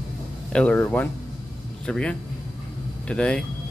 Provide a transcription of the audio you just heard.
Hello everyone, it's again. Today,